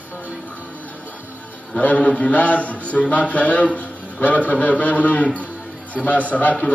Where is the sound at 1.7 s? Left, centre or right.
Left.